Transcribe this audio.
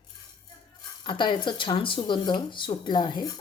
आता याचा छान सुगंध सुटला आहे.